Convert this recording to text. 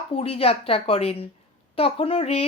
পুরী যাত্রা করেন। তখনও রেল।